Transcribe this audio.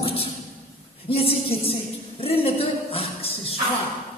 Tongotra, ny hetseketsetra, ireny ny atao hoe accessoire.